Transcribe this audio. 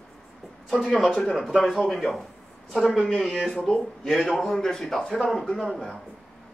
선택형 맞출 때는 부담의 사후 변경, 사전 변경에 의해서도 예외적으로 허용될 수 있다. 세 단어면 끝나는 거야.